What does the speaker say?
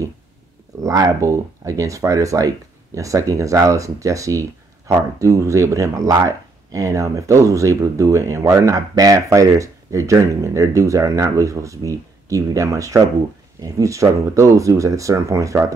Liable against fighters like Yusniesky Gonzalez and Jesse Hart, dudes who's able to hit him a lot. And if those was able to do it, and while they're not bad fighters, they're journeymen. They're dudes that are not really supposed to be giving you that much trouble. And if you're struggling with those dudes at certain points throughout the